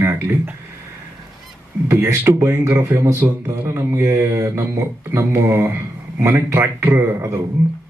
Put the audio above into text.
ಆಗಲಿ, ಎಷ್ಟು ಭಯಂಕರ ಫೇಮಸ್ಸು ಅಂತಂದ್ರೆ ನಮಗೆ ನಮ್ಮ ನಮ್ಮ ಮನೆಗೆ ಟ್ರ್ಯಾಕ್ಟರ್ ಅದಾವು.